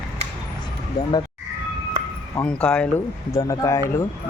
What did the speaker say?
వంకాయలు, దొండకాయలు.